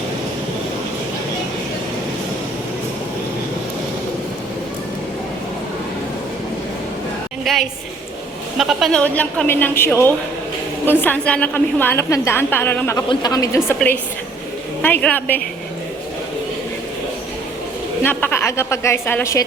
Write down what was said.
Ayan guys, makapanood lang kami ng show kung saan saan na kami humanap ng daan para lang makapunta kami dun sa place. Ay, grabe. Napakaaga pa guys, alas 7.